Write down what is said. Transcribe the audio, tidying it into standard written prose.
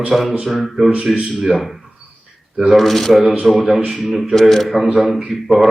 감사하는 것을 배울 수 있습니다. 데살로니가전서 5장 16절에 항상 기뻐하라.